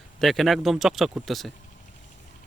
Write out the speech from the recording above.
দেখেন একদম চকচক করতেছে।